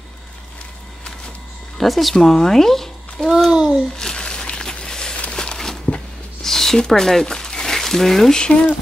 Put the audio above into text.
Dat is mooi. Superleuk blouseje.